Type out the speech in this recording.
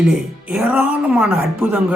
ஏராளமான அற்புதங்கள்.